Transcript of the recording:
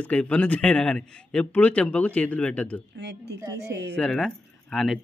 ఇప్పటి నుంచి అయినా కానీ ఎప్పుడు చెంపకు చేతులు పెట్టద్దు, సరేనా? ఆ నెత్తి.